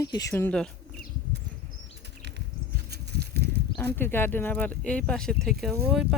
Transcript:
কি সুন্দর। আন্টির গার্ডেন আবার এই পাশে থেকে ওই।